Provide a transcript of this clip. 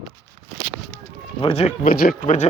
Vıcık vıcık vıcık.